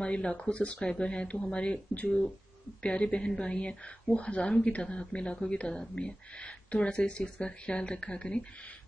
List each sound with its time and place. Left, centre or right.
0.0 s speech: left
2.8 s speech: left